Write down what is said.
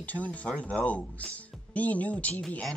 Tuned for those. The new TV